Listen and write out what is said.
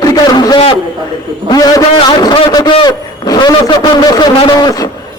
পত্রিকার হিসাব 2008 সাল থেকে 1600-1500 মানুষ।